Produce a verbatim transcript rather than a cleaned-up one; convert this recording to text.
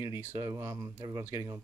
So um, everyone's getting on.